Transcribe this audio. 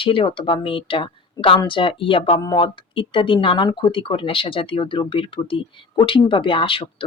ছেলে অথবা মেয়েটা গাঞ্জা, ইয়াবা, মদ ইত্যাদি নানান ক্ষতিকর নেশাজাতীয় দ্রব্যের প্রতি কঠিনভাবে আসক্ত।